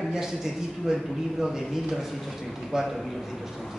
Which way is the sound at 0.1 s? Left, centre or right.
Centre.